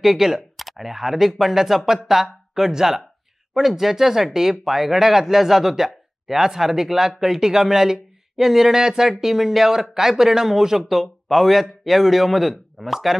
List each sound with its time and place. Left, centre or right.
0.0 s speech: centre
0.6 s a sound: centre
0.8 s speech: centre
10.9 s a man's voice: centre